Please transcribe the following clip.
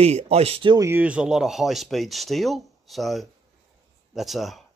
I still use a lot of high-speed steel, so that's a